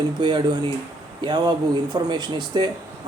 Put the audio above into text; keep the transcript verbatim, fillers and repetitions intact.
చనిపోయాడు అని యోవాబు ఇన్ఫర్మేషన్ ఇస్తే.